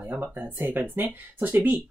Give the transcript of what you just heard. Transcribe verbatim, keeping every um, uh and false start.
正解ですね。そして B。